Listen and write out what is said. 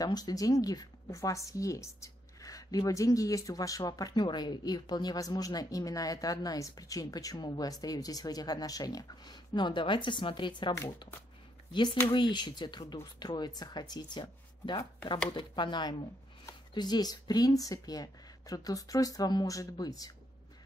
Потому что деньги у вас есть. Либо деньги есть у вашего партнера, и вполне возможно, именно это одна из причин, почему вы остаетесь в этих отношениях. Но давайте смотреть работу. Если вы ищете трудоустроиться, хотите, да, работать по найму, то здесь, в принципе, трудоустройство может быть.